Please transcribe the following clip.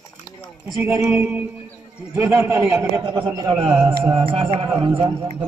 त्यसै गरी जोरदार ताली हाम्रो नेता प्रसाद निरौला सार्जाबाट हुनुहुन्छ।